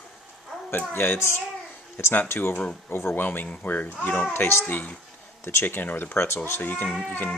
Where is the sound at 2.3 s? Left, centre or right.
Left.